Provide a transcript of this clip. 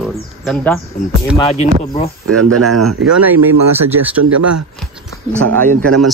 Ganda. Imagine ko, bro. Ganda na. Ikaw na, may mga suggestion ka ba? Sang-ayon ka naman.